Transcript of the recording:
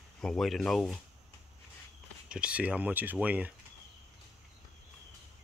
My weight Nova, just to see how much it's weighing.